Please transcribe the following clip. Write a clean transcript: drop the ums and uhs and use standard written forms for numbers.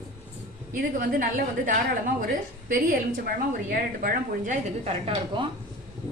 இதுக்கு வந்து நல்லா வந்து தாராளமாக ஒரு பெரிய எலுமிச்சை பழமாக ஒரு 7-8 பழம் புழிஞ்சா இதுக்கு கரெக்டாக இருக்கும்.